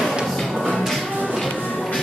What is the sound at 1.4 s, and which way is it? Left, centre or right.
Music, left.